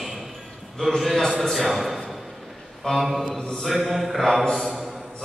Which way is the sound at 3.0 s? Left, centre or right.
Centre.